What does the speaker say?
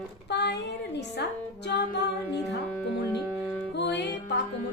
পায়ের নিসা চ পা নিধা কোমল নি হয়ে পা কোমল।